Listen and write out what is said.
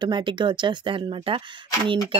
ఆటోమేటిక్గా వచ్చేస్తాయి అనమాట. నేను.